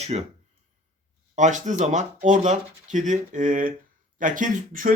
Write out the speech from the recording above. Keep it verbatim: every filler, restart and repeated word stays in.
Açıyor. Açtığı zaman oradan kedi e, ya kedi şöyle.